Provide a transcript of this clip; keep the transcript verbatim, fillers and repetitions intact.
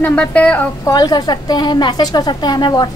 Number पे call कर सकते हैं, मैसेज कर सकते हैं हमें व्हाट्सएप।